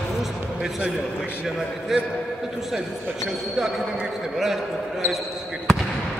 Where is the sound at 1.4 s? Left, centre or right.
Centre.